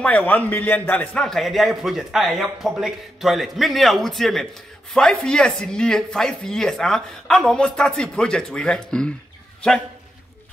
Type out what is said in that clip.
Yɛ $1 million na nka yɛde ayɛ project a ɛyɛ public toilet. Me nua a wotie me, 5 years nie, 5 years ah, ana ɔmo start project wei. Hwɛ, hwɛ.